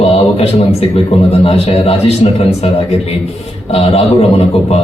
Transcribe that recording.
ಆ ಅವಕಾಶ ನಮ್ಗೆ ಸಿಗಬೇಕು ಅನ್ನೋದನ್ನ ಆಶಯ. ರಾಜೇಶ್ ನಟರಂಗ್ ಸರ್ ಆಗಿರಲಿ, ರಾಘು ರಮಣಕೊಪ್ಪ.